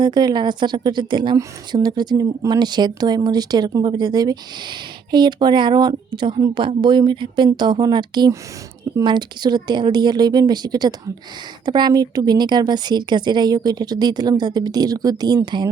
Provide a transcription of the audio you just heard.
করে লাড়াচাড়া করে দিলাম, সুন্দর করে মানে সেদ্ধ হয় মরিচটা এরকমভাবে দিতে হইবে। এরপরে আরও যখন বয়মে রাখবেন তখন আর কি মানে কিছুটা তেল দিয়ে লইবেন বেশি করে তখন। তারপরে আমি একটু ভিনেগার বা সিরকাস এরা ইয়ে করে একটু দিয়ে দিলাম যাতে দীর্ঘদিন থাকে।